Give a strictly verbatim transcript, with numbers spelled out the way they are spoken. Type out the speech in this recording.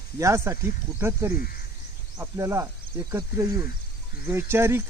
यासाठी कुठंतरी आपल्याला एकत्र येऊन वैचारिक.